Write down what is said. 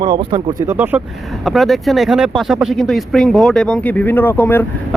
অবস্থান করছি। তো দর্শক, আপনারা দেখছেন এখানে পাশাপাশি কিন্তু স্প্রিং বোর্ড এবং কি বিভিন্ন রকমের